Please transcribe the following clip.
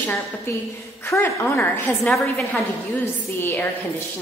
But the current owner has never even had to use the air conditioning.